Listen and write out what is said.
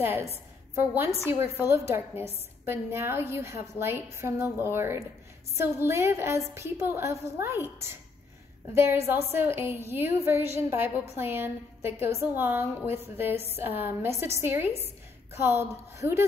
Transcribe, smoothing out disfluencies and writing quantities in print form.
Says, "For once you were full of darkness, but now you have light from the Lord. So live as people of light." There is also a YouVersion Bible plan that goes along with this message series called Who Does